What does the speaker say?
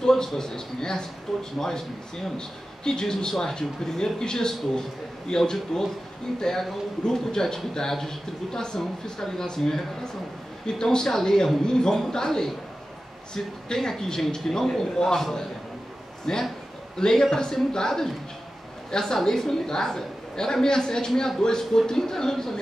Todos vocês conhecem, todos nós conhecemos, que diz no seu artigo 1º que gestor e auditor integram o grupo de atividades de tributação, fiscalização e arrecadação. Então, se a lei é ruim, vamos mudar a lei. Se tem aqui gente que não concorda, né, lei é para ser mudada, gente. Essa lei foi mudada. Era 67, 62, ficou 30 anos a